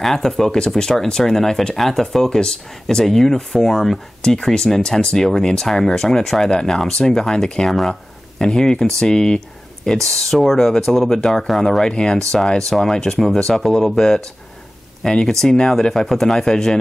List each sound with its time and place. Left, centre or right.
0.0 s speech: centre
11.9 s speech: left
12.3 s speech: centre